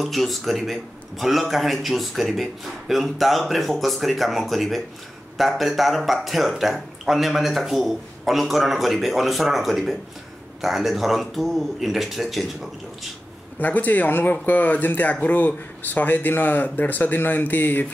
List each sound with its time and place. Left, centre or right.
0.0 s a man's voice: centre
13.6 s speech: left